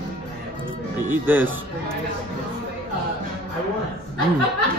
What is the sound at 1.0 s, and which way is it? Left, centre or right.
Speech, centre.